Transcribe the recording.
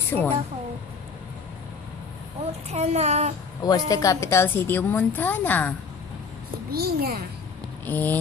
This one. Montana. What's the capital city of Montana? Sabina.